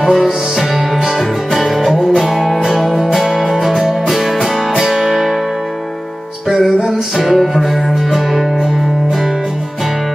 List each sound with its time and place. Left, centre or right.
0.1 s music: centre
6.6 s music: centre
7.2 s music: centre